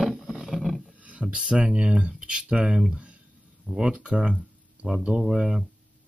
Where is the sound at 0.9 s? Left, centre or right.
Right.